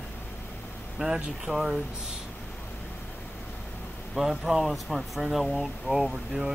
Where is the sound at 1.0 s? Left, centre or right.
Right.